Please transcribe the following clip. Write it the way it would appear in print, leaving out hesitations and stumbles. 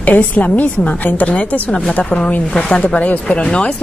Es la misma. Internet es una plataforma muy importante para ellos, pero no es